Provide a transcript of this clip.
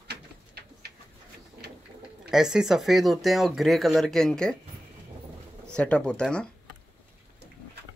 ऐसे ही सफ़ेद होते हैं और ग्रे कलर के इनके सेटअप होता है ना।